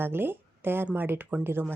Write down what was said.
ಆಗಲೇ ತಯಾರು ಮಾಡಿಟ್ಕೊಂಡಿರೋ.